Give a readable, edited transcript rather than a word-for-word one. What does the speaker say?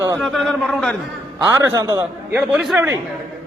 അത്ര നേരം പറഞ്ഞുകൂടായിരുന്നു. ആരുടെ ശാന്തത? ഇയാൾ പോലീസിനെ വിളി.